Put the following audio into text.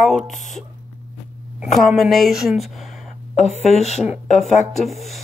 Combinations efficient, effective.